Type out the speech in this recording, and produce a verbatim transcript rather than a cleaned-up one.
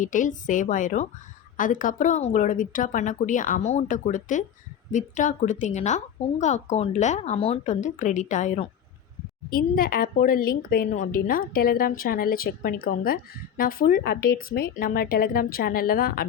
Details save ஆயிரும். அதுக்கப்புறம் உங்களோட வித்ட்ரா பண்ணக்கூடிய அமௌண்ட்டை கொடுத்து வித்ட்ரா கொடுத்தீங்கன்னா உங்கள் அக்கௌண்ட்டில் அமௌண்ட் வந்து க்ரெடிட் ஆயிரும். இந்த ஆப்போட லிங்க் வேணும் அப்படின்னா டெலிகிராம் சேனலில் செக் பண்ணிக்கோங்க. நான் ஃபுல் அப்டேட்ஸுமே நம்ம டெலிகிராம் சேனலில் தான்.